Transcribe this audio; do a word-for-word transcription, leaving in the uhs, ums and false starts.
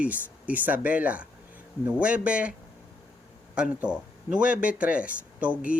Isabela. nine, ano to? nine tres, Togi.